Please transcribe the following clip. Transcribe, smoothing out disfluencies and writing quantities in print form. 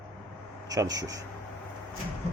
Çalışıyor.